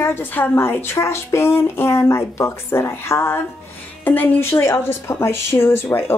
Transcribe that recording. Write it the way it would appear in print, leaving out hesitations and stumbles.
I just have my trash bin and my books that I have. And then usually I'll just put my shoes right over.